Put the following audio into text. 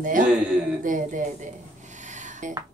예, 예. 네, 네, 네.